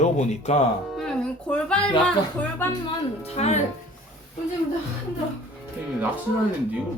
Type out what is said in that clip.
배워보니까 응, 골반만 잘. 힘들어 힘들어. 이게 낚시라는데 이걸.